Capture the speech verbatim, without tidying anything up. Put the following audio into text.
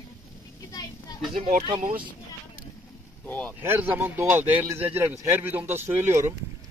Bizim ortamımız Doğal. Her zaman doğal değerli izleyicilerimiz. Her videomda söylüyorum.